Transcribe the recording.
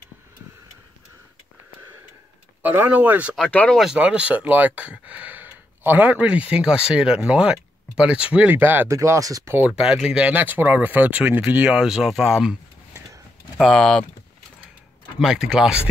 I don't always notice it. Like, I don't really think I see it at night, but it's really bad. The glass is poured badly there, and that's what I refer to in the videos of make the glass